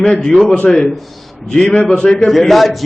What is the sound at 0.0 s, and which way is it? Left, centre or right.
A man's voice, centre.